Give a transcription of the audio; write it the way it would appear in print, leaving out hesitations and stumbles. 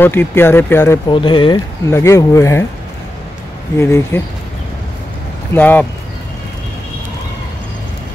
बहुत ही प्यारे प्यारे पौधे लगे हुए हैं। ये देखिए गुलाब।